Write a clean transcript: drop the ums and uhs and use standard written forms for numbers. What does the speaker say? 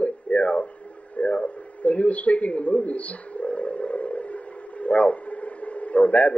Yeah, yeah. Then who was taking the movies? Well, Dad.